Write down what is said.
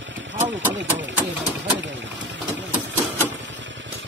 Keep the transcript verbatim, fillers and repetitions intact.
How you kale do? Eh, mai kale do.